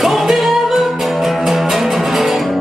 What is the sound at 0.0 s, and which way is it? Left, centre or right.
Music, centre.